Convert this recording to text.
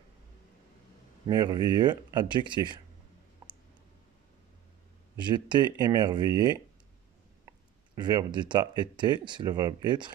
Merveilleux, adjectif. J'étais émerveillé. Verbe d'état était, c'est le verbe être.